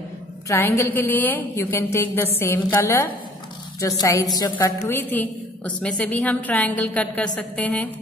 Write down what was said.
Triangle के लिए you can take the same colour, जो साइड्स जो कट हुई थी उसमें से भी हम ट्रायंगल कट कर सकते हैं।